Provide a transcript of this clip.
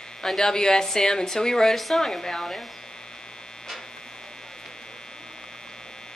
On WSM, and so we wrote a song about him.